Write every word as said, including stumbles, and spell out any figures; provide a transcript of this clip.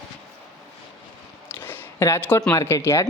Rajkot market yard.